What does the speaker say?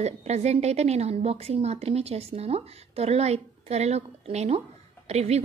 Present అయితే నేను unboxing మాత్రమే చేస్తున్నాను. త్వరలో నేను రివ్యూ.